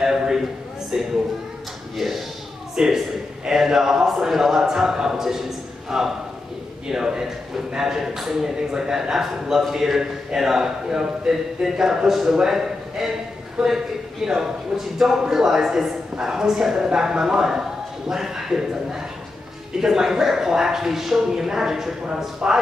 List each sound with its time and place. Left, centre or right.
0.0 s a sound: centre
0.9 s a man's voice: centre
2.0 s a man's voice: centre